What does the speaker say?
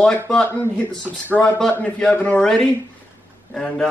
Like button, hit the subscribe button if you haven't already, and